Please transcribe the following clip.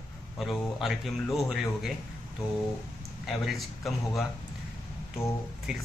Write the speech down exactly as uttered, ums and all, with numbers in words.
और वो R P M लो हो रहे होंगे तो एवरेज कम होगा, तो फिर।